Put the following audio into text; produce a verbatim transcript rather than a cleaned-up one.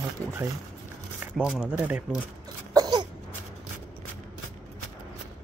Các cụ thấy carbon của nó rất là đẹp luôn.